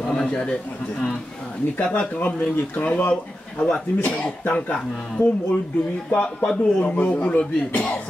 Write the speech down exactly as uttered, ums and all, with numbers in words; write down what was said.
A man diya dɛ. Ni ka kan kan mɛn ye kan wa a waati mi sanji tan kan ko mɔgɔw dobi kwa kwa do ɲɔgɔn lɔ bi.